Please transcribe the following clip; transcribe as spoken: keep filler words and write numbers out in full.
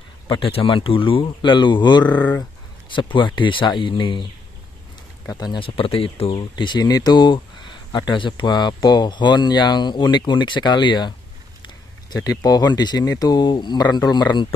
Pada zaman dulu leluhur sebuah desa ini. Katanya seperti itu. Di sini tuh ada sebuah pohon yang unik-unik sekali ya. Jadi pohon di sini tuh merentul-merentul.